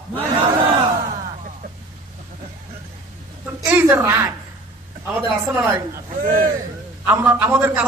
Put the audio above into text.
তো এই যে রাগ আমাদের আছে না নাই? আমরা আমাদের।